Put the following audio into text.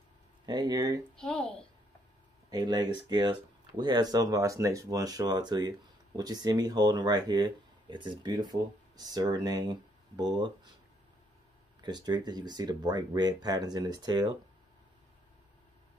Hey, Yuri. Hey. Eight-legged Scales. We have some of our snakes we want to show out to you. What you see me holding right here is this beautiful Suriname boa constrictor. You can see the bright red patterns in his tail.